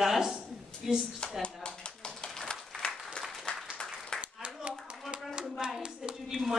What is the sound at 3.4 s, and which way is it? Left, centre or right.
Applause, centre.